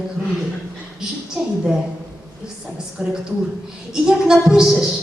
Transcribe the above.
Груди. Життя йде, і все без коректур. І як напишеш,